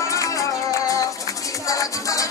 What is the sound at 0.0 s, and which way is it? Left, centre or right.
Music, left.